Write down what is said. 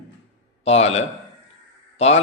Qaala.